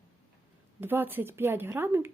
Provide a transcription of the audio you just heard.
25 грамів.